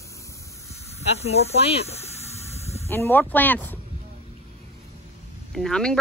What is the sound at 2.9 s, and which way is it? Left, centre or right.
Speech, centre.